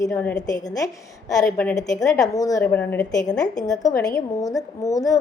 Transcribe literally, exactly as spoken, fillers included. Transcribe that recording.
ആണ് എടുത്തേക്കുന്നത്, റിബൺ എടുത്തേക്കുന്നത് കേട്ടോ. മൂന്ന് റിബണാണ് എടുത്തേക്കുന്നത്. നിങ്ങൾക്ക് വേണമെങ്കിൽ മൂന്ന് മൂന്ന്.